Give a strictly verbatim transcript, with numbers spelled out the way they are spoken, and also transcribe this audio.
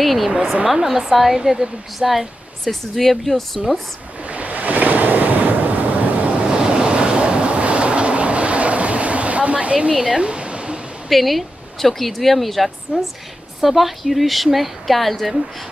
İneyim o zaman ama sahilde de bu güzel sesi duyabiliyorsunuz. Ama eminim beni çok iyi duyamayacaksınız. Sabah yürüyüşüme geldim.